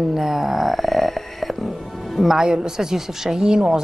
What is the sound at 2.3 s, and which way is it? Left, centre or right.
A woman's voice, centre.